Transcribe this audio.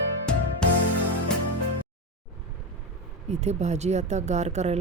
इथे भाजी आता गार करायला.